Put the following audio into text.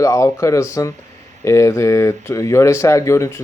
Alcaraz'ın yöresel görüntüleri.